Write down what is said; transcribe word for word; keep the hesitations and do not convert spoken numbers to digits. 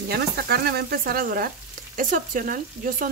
Ya nuestra carne va a empezar a dorar. Es opcional. Yo son